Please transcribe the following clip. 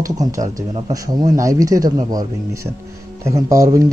কতক্ষণ চার্জ দেবেন? আপনার সময় নাই বিধে আপনার পাওয়ার ব্যাংক নিছেন। এখন পাওয়ার ব্যাংক।